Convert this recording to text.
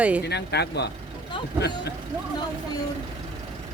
ย ที่นั่งตักบ่ No.